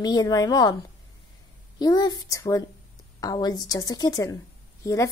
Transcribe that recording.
Me and my mom. He left when I was just a kitten. He left.